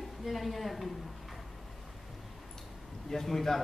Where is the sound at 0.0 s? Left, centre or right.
Centre.